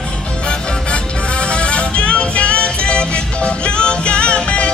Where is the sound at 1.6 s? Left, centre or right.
Left.